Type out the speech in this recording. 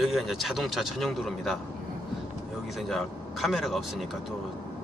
여기가 이제 자동차 전용 도로입니다. 여기서 이제 카메라가 없으니까 또.